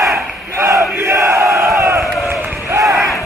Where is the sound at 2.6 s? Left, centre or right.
Right.